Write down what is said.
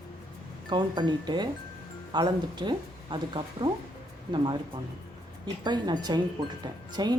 Count பண்ணிவிட்டு அளந்துட்டு அதுக்கப்புறம் இந்த மாதிரி பண்ணணும். இப்போ நான் செயின் போட்டுட்டேன். செயின்.